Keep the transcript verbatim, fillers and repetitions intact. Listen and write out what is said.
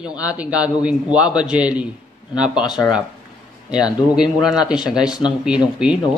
Yung ating gagawing guava jelly. Napakasarap. Ayan, durugin muna natin siya guys ng pinong-pino.